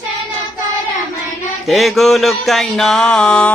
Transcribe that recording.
తెగులుకైనా.